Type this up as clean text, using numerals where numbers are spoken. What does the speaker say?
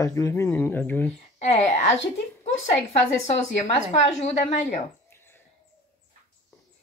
As duas meninas, as duas. É, a gente consegue fazer sozinha, mas com a ajuda é melhor.